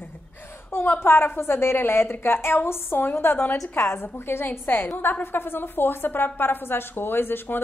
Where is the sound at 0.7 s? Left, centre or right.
Left.